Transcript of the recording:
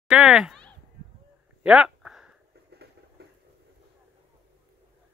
Okay. Yep.